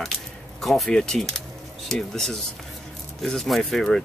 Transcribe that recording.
Coffee or tea. See, this is my favorite.